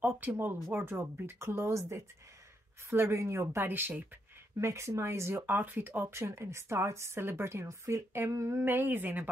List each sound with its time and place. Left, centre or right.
0.0 s a woman's voice: right
4.6 s a woman's voice: right
5.5 s a woman's voice: right
8.5 s speech: right